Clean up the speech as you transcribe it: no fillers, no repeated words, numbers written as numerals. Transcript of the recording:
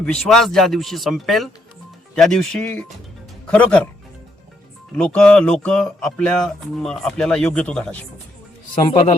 विश्वास ज्या दिवशी संपेल त्या दिवशी खरोखर लोक आपल्याला योग्य तो धडा शिकवतील. संपदा.